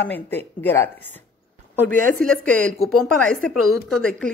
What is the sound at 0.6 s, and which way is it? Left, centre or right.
Speech, centre.